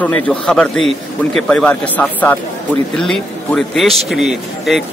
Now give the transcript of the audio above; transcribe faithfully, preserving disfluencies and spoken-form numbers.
ने जो खबर दी, उनके परिवार के साथ साथ पूरी दिल्ली, पूरे देश के लिए एक।